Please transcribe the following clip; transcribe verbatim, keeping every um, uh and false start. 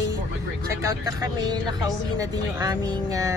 Check out na kami. Nakauwi na din yung aming uh,